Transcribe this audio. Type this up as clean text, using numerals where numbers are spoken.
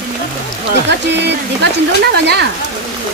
Thì có chuyện đúng đó cả nhà.